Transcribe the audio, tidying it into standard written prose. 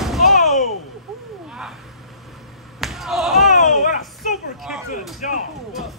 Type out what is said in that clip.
Oh! Oh, what a super kick to the jaw.